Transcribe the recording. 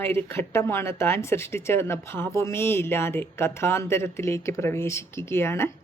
ഒരു ഘട്ടമാണ് താൻ സൃഷ്ടിച്ചതെന്ന ഭാവമേ ഇല്ലാതെ കഥാന്തരത്തിലേക്ക് പ്രവേശിക്കുകയാണ്.